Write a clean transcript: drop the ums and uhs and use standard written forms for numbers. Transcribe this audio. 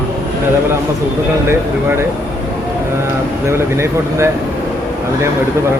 പിന്നെ അതേപോലെ നമ്മുടെ സുഹൃത്തുക്കളുണ്ട് ഒരുപാട്. അതേപോലെ വിനയ് ഫോർട്ടിന്റെ അഭിനയം എടുത്തു പറയണം.